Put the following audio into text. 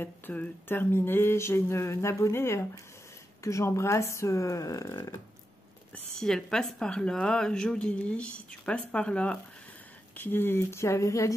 Être terminé. J'ai une abonnée que j'embrasse si elle passe par là, Jolili, si tu passes par là, qui avait réalisé.